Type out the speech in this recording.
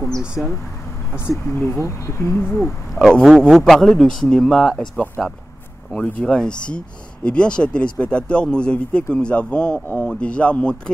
Commercial assez innovant et puis nouveau. Alors, vous parlez de cinéma exportable, on le dira ainsi. Eh bien, chers téléspectateurs, nos invités que nous avons ont déjà montré.